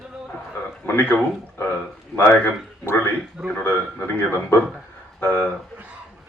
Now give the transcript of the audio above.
மன்னிக்கவும், நாயகன் முரளி என்னோட நெருங்கிய நண்பர்.